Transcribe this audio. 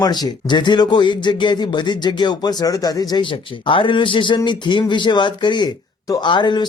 મળશે, જેથી લોકો એક જગ્યાએથી બધી જ જગ્યા ઉપર સરળતાથી જઈ શકશે. આ રેલવે સ્ટેશનની થીમ વિશે વાત કરીએ તો આ રેલવે